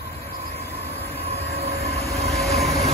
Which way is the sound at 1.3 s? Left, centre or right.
Right.